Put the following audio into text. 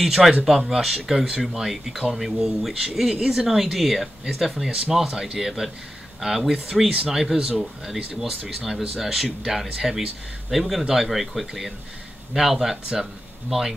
He tried to bum rush, go through my economy wall, which is an idea. It's definitely a smart idea, but with three snipers, or at least it was three snipers, shooting down his heavies, they were going to die very quickly. And now that mine